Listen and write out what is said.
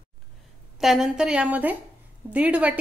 त्यानंतर यामध्ये 1.5 वाटी.